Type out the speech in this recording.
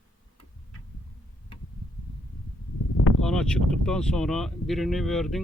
Ana çıktıktan sonra birini verdin.